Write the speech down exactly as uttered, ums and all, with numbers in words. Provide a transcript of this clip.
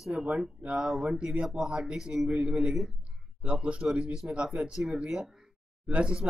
इसमें one one T B आपको hard disk inbuilt मिलेगी, तो आपको स्टोरेज भी इसमें काफ़ी अच्छी मिल रही है। प्लस इसमें।